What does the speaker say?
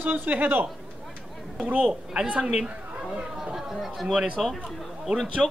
선수의 헤더 으로 안상민 중원에서 오른쪽.